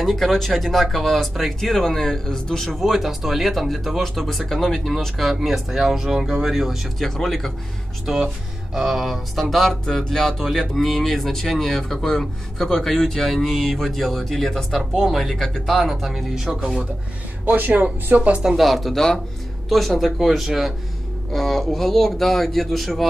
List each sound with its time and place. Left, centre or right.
0.1 s speech: centre
2.8 s speech: centre
8.1 s speech: centre
17.5 s speech: right
18.4 s speech: centre
18.7 s speech: centre